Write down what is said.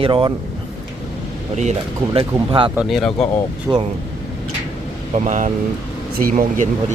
ร้อน พอดีแหละคุมได้คุมผ้าตอนนี้เราก็ออกช่วง ประมาณ4 โมงเย็นพอดี